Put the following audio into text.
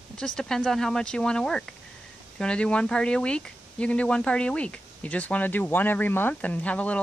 It just depends on how much you want to work. If you want to do one party a week, you can do one party a week. You just want to do one every month and have a little